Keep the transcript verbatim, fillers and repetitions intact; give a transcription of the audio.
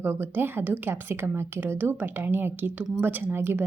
ಹೋಗುತ್ತೆ. ಅದು ಕ್ಯಾಪ್ಸಿಕಮ್ ಹಾಕಿರೋದು. ಬಟಾಣಿ ಹಾಕಿ ತುಂಬ ಚೆನ್ನಾಗಿ.